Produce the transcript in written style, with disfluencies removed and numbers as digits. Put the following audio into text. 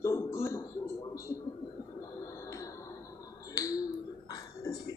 So good.